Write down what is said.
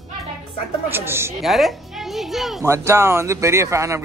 சத்தமா சொல்லு. யாரு? மச்சான் வந்து பெரிய ஃபேன்.